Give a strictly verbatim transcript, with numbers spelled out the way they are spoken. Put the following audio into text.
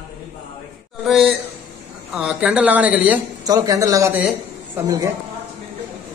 चल रहे कैंडल लगाने के लिए, चलो कैंडल लगाते हैं सब मिलके।